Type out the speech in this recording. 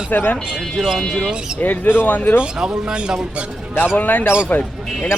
7 8010 8010 9955। 9955। এই।